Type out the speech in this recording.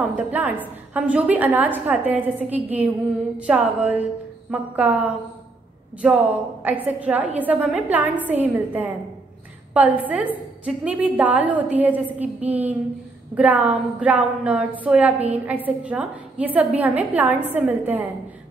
From the plants. हम जो भी अनाज खाते हैं जैसे कि गेहूं, चावल, मक्का, जौ एक्सेट्रा, ये सब हमें प्लांट्स से ही मिलते हैं। पल्सेस, जितनी भी दाल होती है जैसे कि bean, gram, groundnut, soybean etcetera, ये सब भी हमें प्लांट्स से मिलते हैं।